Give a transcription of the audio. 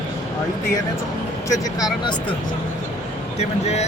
इथे येण्याचं मुख्य जे कारण असतं ते म्हणजे.